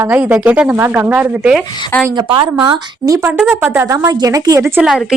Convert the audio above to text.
இதை கேட்ட நம்ம கங்கா இருந்துட்டு, இங்க பாருமா, நீ பண்றதை பார்த்தாதாம்மா எனக்கு எரிச்சலா இருக்கு.